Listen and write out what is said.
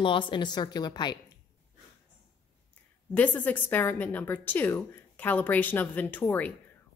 Loss in a circular pipe. This is experiment number 2, calibration of Venturi.